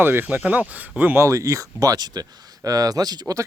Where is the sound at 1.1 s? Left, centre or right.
Right.